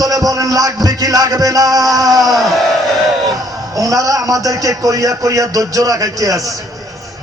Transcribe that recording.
বলেন, লাগবে কি লাগবে না? ওনারা আমাদেরকে কইয়া কইয়া ধৈর্য রাখাইতে আছে।